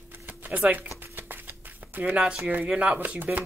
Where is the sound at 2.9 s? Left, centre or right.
Right.